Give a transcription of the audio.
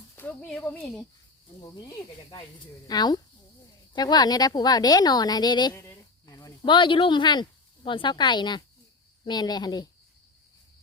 ลูกมีหรือบ่มีนี่ มันบ่มีก็อยากได้ซื่อๆ เอาจักว่าเนี่ยได้ผู้ว่าเด้นอนะเด้เด้ แม่นว่านี่ บ่อยู่ลุ่มหันบอนเสาไก่นะแม่นเลยหันเด้